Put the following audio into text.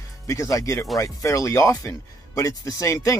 because I get it right fairly often. But it's the same thing.